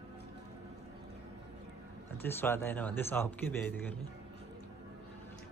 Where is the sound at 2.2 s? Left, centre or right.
Centre.